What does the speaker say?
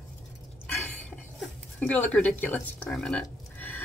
I'm gonna look ridiculous for a minute.